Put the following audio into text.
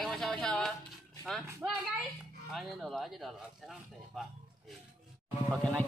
Masalah. Hah? Bagai. Aja dulu, aja dulu. Tenang, Pak. Oke, naik.